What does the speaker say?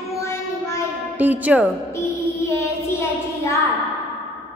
Teacher. TEACHER.